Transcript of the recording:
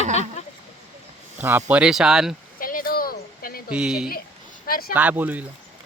हा परेशान. चलने दो, चलने दो. ही काय बोलू हिला?